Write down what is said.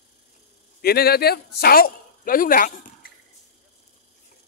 Tiến lên đỡ tiếp. 6, đỡ trung đẳng.